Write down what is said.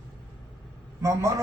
만만한.